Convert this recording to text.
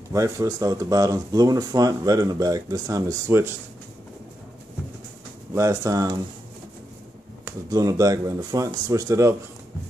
Right foot, start with the bottoms. Blue in the front, red in the back. This time it's switched. Last time it was blue in the back, red in the front. Switched it up.